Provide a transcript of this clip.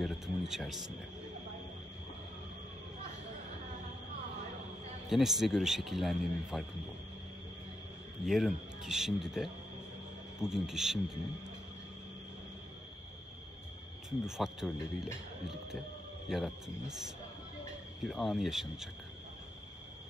Yaratımın içerisinde. Gene size göre şekillendiğinin farkında olun. Yarın ki şimdi de bugünkü şimdinin tüm bu faktörleriyle birlikte yarattığınız bir anı yaşanacak.